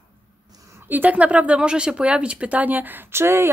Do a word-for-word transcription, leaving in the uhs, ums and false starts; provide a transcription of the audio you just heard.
I tak naprawdę może się pojawić pytanie, czy